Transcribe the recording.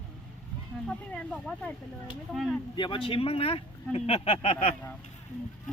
เพราะพี่แมนบอกว่าใส่ไปเลยไม่ต้องหั่น เดี๋ยวมาชิมบ้างนะ ได้ครับ